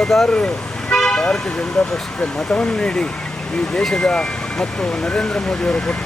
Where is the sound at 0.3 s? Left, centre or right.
Centre.